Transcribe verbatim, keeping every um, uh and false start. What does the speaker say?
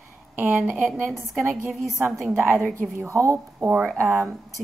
And it, it's gonna give you something to either give you hope or, um, to